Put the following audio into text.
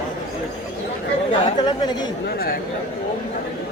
লাগবে নাকি?